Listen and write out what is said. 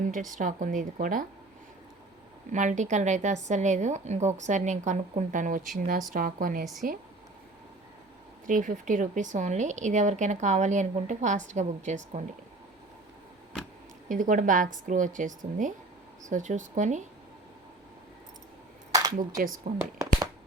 Limited stock ఉంది. ఇది కూడా మల్టీ కలర్ అయితే అస్సలు లేదు. ఇంకొకసారి నేను కనుక్కుంటాను వచ్చిందా స్టాక్ అనేసి. 350 rupees only. ఇది ఎవరికైనా కావాలి అనుకుంటే ఫాస్ట్గా బుక్ చేసుకోండి. ఇది కూడా బ్యాక్ స్క్రూ వచ్చేస్తుంది. సో చూసుకొని బుక్ చేసుకోండి.